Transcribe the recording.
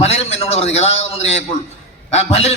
പലരും എന്നോട് പറഞ്ഞു, ഗതാഗത മന്ത്രിയായപ്പോൾ പലരും.